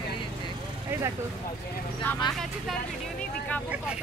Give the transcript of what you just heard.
এই দেখো, আমার কাছে তার ভিডিও নেই, দেখাবো কত।